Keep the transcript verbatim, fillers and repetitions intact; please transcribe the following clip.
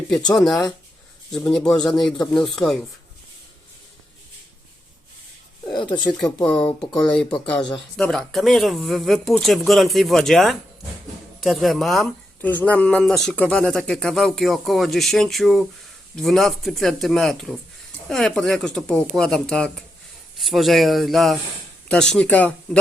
Pieczone, żeby nie było żadnych drobnoustrojów. Ja to wszystko po, po kolei pokażę. Dobra, kamienie to wypłuczę w gorącej wodzie. Te, które mam. Tu już mam, mam naszykowane takie kawałki około dziesięciu do dwunastu centymetrów. Ja, ja potem jakoś to poukładam tak. Stworzę dla ptasznika.